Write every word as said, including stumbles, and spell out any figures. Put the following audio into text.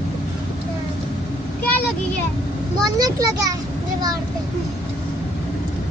क्या लगी है? मोनक लगा है दीवार पे।